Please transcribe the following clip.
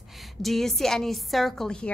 Do you see any circle here?